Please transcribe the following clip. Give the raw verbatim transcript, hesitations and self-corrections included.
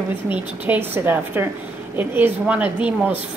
With me to taste it after. It is one of the most